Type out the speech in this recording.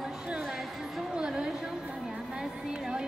我是来自中国的留学生团体 MIC，然后。